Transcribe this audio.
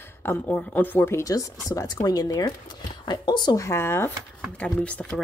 Or on 4 pages, so that's going in there. I also have, I gotta move stuff around.